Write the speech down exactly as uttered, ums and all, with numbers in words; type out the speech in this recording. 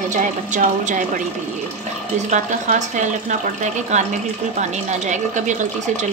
चाहे बच्चा हो चाहे बड़ी बिल्ली हो। तो इस बात का ख़ास ख्याल रखना पड़ता है कि कान में बिल्कुल पानी ना जाए। अगर कभी गलती से चले।